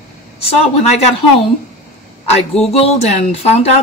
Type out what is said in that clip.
So when I got home, I Googled and found out